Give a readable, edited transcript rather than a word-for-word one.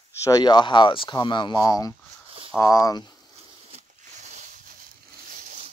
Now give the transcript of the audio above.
Show y'all how it's coming along.